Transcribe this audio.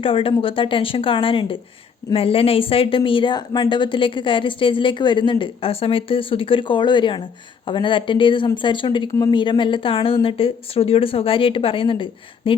അവളുടെ മുഖത്ത് ആ ടെൻഷൻ കാണാനുണ്ട്. മെല്ലെ നൈസായിട്ട് മീര മണ്ഡപത്തിലേക്ക് കയറി സ്റ്റേജിലേക്ക് വരുന്നുണ്ട്. ആ സമയത്ത് ശ്രുതിക്കൊരു കോള് വരികയാണ്. അവനത് അറ്റൻഡ് ചെയ്ത് സംസാരിച്ചുകൊണ്ടിരിക്കുമ്പോൾ മീര മെല്ലെ താണ് നിന്നിട്ട് ശ്രുതിയോട് സ്വകാര്യമായിട്ട് പറയുന്നുണ്ട്, നീ